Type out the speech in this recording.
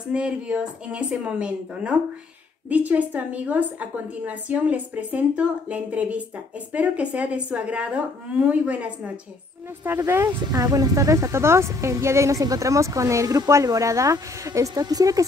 Nervios en ese momento, ¿no? Dicho esto, amigos, a continuación les presento la entrevista. Espero que sea de su agrado. Muy buenas noches. Buenas tardes a todos. El día de hoy nos encontramos con el grupo Alborada. Quisiera que